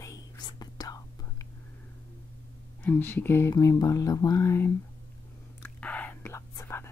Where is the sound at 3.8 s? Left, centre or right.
Left.